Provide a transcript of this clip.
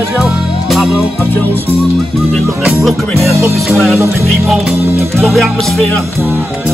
Sergio, Pablo and Jules, you've been lovely. Love coming here, lovely square, lovely people, lovely atmosphere.